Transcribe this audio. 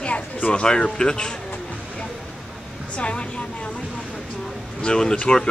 to a higher pitch. So I went and had my blood work done. And then when the torque